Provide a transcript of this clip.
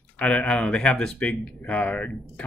I don't know. They have this big